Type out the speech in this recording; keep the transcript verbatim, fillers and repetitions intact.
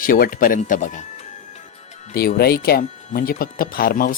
शेवटपर्यंत बघा. देवराई कॅम्प म्हणजे फक्त फार्म हाऊस.